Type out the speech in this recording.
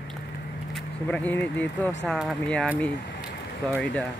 Sobrang init dito sa Miami, Florida.